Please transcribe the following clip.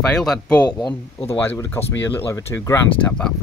Failed. I'd bought one, otherwise it would have cost me a little over £2,000 to have that.